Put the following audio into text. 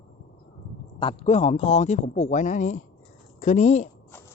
ตัดกล้วยหอมทองที่ผมปลูกไว้นะนี้ คืนนี้